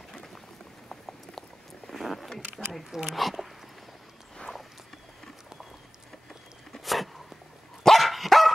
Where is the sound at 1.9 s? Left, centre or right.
Centre.